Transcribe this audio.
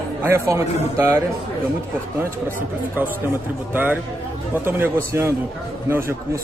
A reforma tributária é muito importante para simplificar o sistema tributário. Nós estamos negociando, né, os recursos.